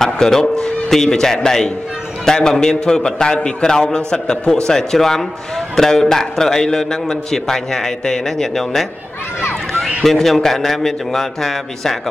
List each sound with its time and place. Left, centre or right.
0.0 s a man's voice: centre
10.0 s a man's voice: centre